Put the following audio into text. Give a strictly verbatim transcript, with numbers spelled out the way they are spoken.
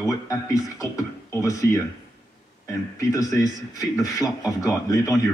The word episcope, overseer. And Peter says, feed the flock of God. Later on he